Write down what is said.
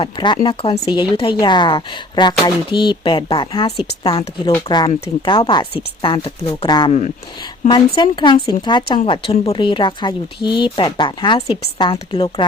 วัดพระนครศรีอยุธยา ราคาอยู่ที่8บาท50 สตางค์ต่อกิโลกรัม ถึง9บาท10 สตางค์ต่อกิโลกรัม มันเส้นคลังสินค้าจังหวัดชลบุรีราคาอยู่ที่8บาท50 สตางค์ต่อกิโลกรัม